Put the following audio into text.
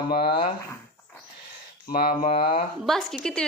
Mama. Mama. Baski kiti.